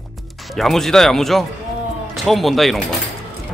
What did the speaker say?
야무지다 야무져. 처음 본다 이런 거.